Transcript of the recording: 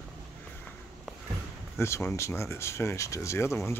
This one's not as finished as the other ones.